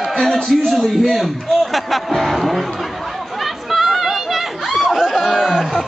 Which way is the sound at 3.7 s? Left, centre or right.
Centre.